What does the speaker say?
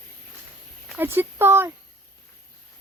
Echitoi.